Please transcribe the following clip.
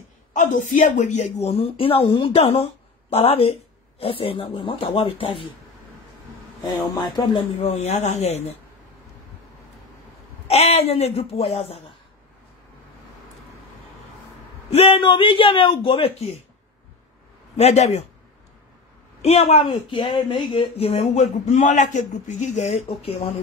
Ọ do fi ẹwe vbiẹ ye unu, I na uhunmwu dan nọ, baba vbe ẹfẹ na wẹ ma ta wa vbe ta viẹ. Ọ ma problem rọ, iran gha ghẹ nẹ. Nene group wa ya zagha. Vbene ovbi iye mwẹ ugo vbe kie. Vbe ẹdẹrriọ. Iran wa vbe kie, mẹ i ghe mwẹ uwu group, mẹ like group, I ghi ghe, okay, emwa ne